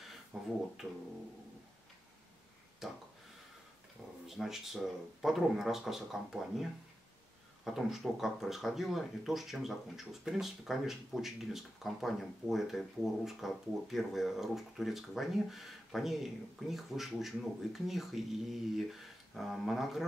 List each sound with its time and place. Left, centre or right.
0.3 s speech: centre
0.8 s guitar: right
2.8 s speech: centre
4.3 s speech: centre